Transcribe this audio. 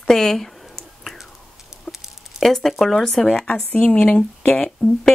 Este color se ve así, miren qué